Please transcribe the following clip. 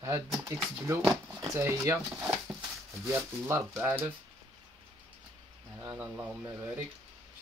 هاد ال X Blue حتى هي ديال 4000. هانا اللهم بارك.